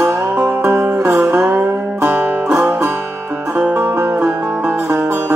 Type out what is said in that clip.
(no speech)